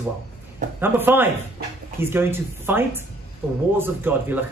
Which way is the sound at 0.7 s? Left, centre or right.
Centre.